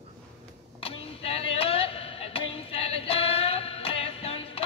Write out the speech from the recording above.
Green Sally up, a green Sally down. Last done.